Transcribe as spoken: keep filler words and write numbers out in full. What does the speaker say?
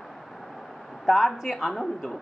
তার যে আনন্দ।